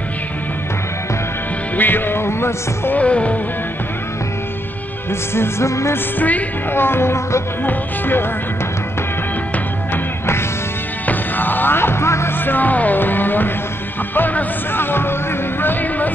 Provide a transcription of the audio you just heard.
We all must fall. This is the mystery of the potion. Upon us all, upon us all, in rain.